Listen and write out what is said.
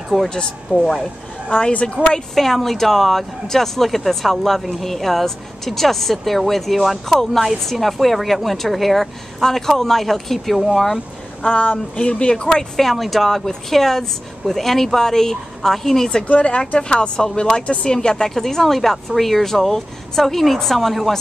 Gorgeous boy. He's a great family dog. Just look at this, how loving he is to just sit there with you on cold nights. You know, if we ever get winter here, on a cold night he'll keep you warm. He'd be a great family dog with kids, with anybody. He needs a good active household. We like to see him get that because he's only about 3 years old. So he needs someone who wants